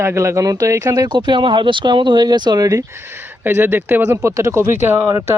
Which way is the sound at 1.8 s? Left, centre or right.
Right.